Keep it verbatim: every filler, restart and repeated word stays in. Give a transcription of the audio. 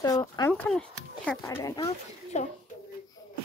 So I'm kind of terrified right now. So.